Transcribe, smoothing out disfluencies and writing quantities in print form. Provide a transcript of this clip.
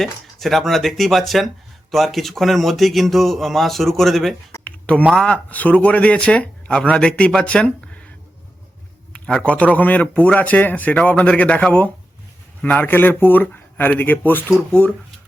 সেটা আপনারা দেখতেই পাচ্ছেন। তো আর কিছুক্ষণের মধ্যেই কিন্তু মা শুরু করে দেবে। তো মা শুরু করে দিয়েছে, আপনারা দেখতেই পাচ্ছেন। আর কত রকমের পুর আছে সেটাও আপনাদেরকে দেখাবো। নারকেলের পুর, আর এদিকে পোস্তুর পুর।